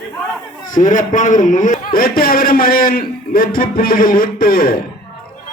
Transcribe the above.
சிறப்பானது. எட்டயபுரம் அணியின் வெற்றி புள்ளிகள் 8.